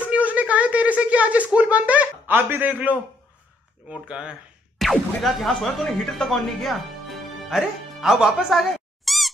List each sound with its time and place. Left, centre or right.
0.1 s a sound: right
4.1 s speech: centre
4.7 s speech: centre
7.4 s music: centre